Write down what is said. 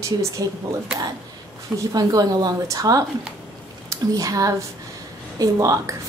2 is capable of that. If we keep on going along the top, we have a lock.